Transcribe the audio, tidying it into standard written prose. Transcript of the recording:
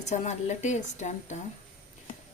നല്ല ടേസ്റ്റാണ് കേട്ടോ.